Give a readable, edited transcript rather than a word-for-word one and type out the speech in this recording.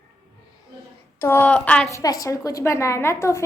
तो आज स्पेशल कुछ बनाया ना, तो फिर।